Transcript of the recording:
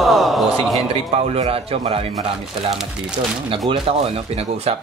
Bossing Henry Paulo Racho, maraming maraming salamat dito, no? Nagulat ako, no? Pinag-uusapan